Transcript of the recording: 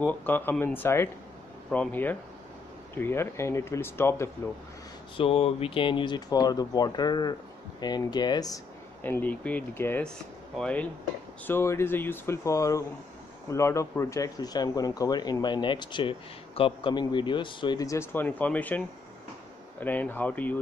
Come inside from here to here and it will stop the flow. So we can use it for the water and gas and liquid, gas, oil. So it is useful for a lot of projects which I'm going to cover in my next upcoming videos. So it is just for information and how to use.